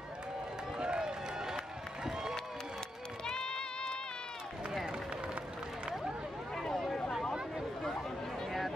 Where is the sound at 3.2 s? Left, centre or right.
Left.